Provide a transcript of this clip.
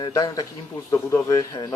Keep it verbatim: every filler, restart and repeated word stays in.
Dają taki impuls do budowy.